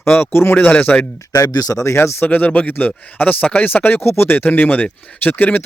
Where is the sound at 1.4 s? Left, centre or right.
Left.